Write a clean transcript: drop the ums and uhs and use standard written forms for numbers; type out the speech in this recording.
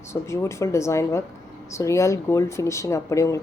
So beautiful design work. So real gold finishing அப்படியே உங்களுக்கு.